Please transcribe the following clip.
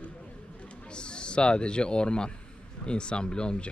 Sadece orman. İnsan bile olmayacak.